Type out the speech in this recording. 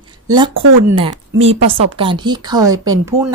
และคุณน่ะมีประสบการณ์ที่เคยเป็นผู้